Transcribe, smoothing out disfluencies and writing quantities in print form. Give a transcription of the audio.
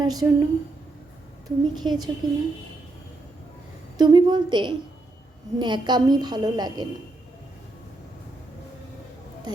জন্য তুমি খেয়েছো কি না? তুমি বলতে ন্যাকামি ভালো লাগে না। তাই।